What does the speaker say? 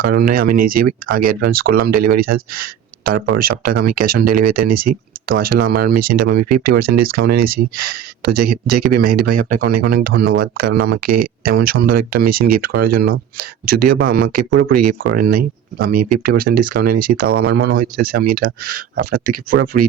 কারণে আমি নিজেই আগে অ্যাডভান্স করলাম ডেলিভারি চার্জ, তারপর সব টাকা আমি ক্যাশ অন ডেলিভারিতে নিছি। তো আসলে আমার মেশিনটা আমি 50% ডিসকাউন্টে নিছি। তো জেকেপি মেহেদি ভাই, আপনাকে অনেক অনেক ধন্যবাদ, কারণ আমাকে এমন সুন্দর একটা মেশিন গিফট করার জন্য। যদিও বা আমাকে পুরোপুরি গিফট করেন নাই, আমি 50% ডিসকাউন্টে নিছি, তাও আমার মনে হইতেছে আমি এটা আপনার থেকে পুরোপুরি।